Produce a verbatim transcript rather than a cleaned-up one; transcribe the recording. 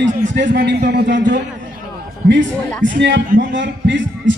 स्टेजमा निम्ताउन चाहन्छु miss Sneha Magar, please.